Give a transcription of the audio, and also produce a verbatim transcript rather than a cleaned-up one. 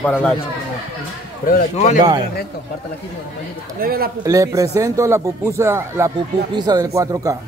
Para la No, le presento la pupusa, la pupupisa del cuatro K.